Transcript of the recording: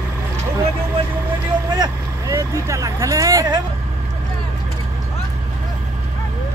ए दुईटा लाग्छ।